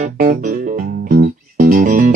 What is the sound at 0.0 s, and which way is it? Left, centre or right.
Music, right.